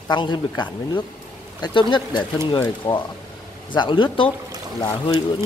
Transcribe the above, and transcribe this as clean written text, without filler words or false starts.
Tăng thêm lực cản với nước. Cách tốt nhất để thân người có dạng lướt tốt là hơi ưỡn.